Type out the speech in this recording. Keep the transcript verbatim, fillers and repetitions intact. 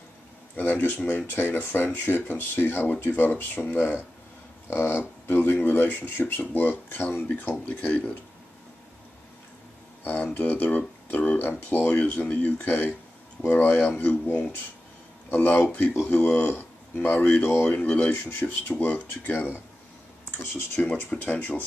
And then just maintain a friendship and see how it develops from there. Uh, building relationships at work can be complicated. And uh, there are there are employers in the U K where I am who won't allow people who are married or in relationships to work together because there's too much potential.